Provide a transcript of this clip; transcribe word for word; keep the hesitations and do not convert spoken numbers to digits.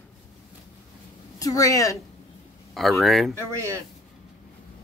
Iran. Iran? Iran.